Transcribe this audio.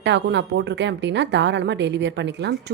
ஆகும் நான் போட்டிருக்கேன் அப்படின்னா தாராளமாக டெய்லி வேர் பண்ணிக்கலாம்.